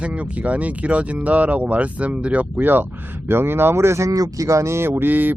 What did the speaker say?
생육기간이 길어진다라고 말씀드렸고요. 명이나물의 생육기간이 우리